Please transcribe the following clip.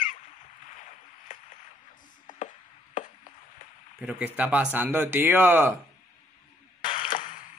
¿Pero qué está pasando, tío?